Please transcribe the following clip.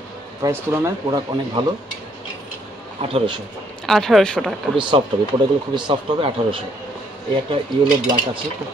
Price তুলনায় product অনেক ভালো, 1800। 1800 টাকা। খুবই সফট হবে প্রোডাক্টগুলো, খুবই সফট হবে, 1800। এই একটা ইয়েলো ব্ল্যাক আছে, খুব।